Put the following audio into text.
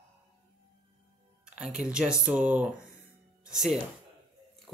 Anche il gesto stasera.